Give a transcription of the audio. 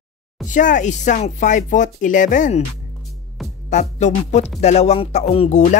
Siya isang 5'11", 32 taong gulang.